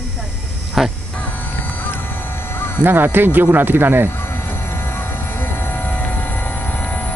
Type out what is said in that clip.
はい。なんか天気良くなってきたね。